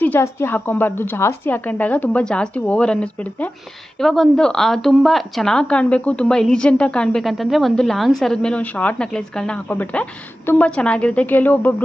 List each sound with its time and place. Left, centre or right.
0.2 s a woman's voice: left
4.0 s speech: centre
9.6 s a woman's voice: centre